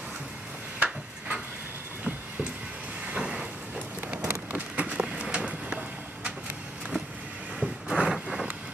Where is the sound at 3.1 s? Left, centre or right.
Right.